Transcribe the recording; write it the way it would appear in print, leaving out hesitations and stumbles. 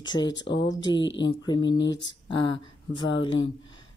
Threat of the incriminate her violence.